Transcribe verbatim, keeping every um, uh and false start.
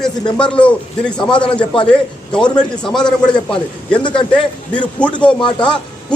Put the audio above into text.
మెంబర్లు దీనికి సమాధానం చెప్పాలి, గవర్నమెంట్కి సమాధానం కూడా చెప్పాలి. ఎందుకంటే మీరు పూటికో మాట.